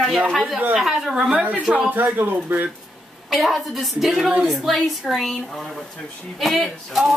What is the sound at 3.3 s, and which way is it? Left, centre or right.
Speech, centre.